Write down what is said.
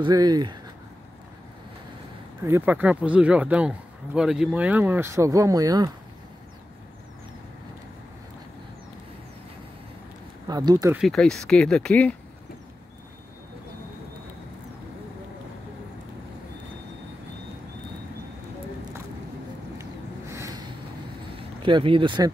Eu ia para Campos do Jordão agora de manhã, mas só vou amanhã. A Dutra fica à esquerda aqui. Aqui é a Avenida